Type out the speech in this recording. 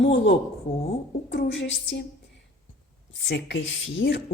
Молоко у кружечці, це кефір.